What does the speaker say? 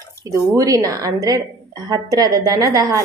ಇದು ಊರಿನ ಅಂದರೆ ಹತ್ತಿರದ ದನದ ಹಾಲು.